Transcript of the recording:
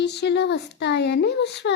శిష్యులు వస్తాయని విశ్వాసం.